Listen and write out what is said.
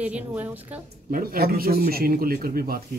हुआ है उसका। Madam, ultrasound machine को लेकर भी बात की।